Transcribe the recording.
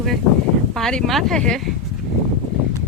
ભારી માથે હે.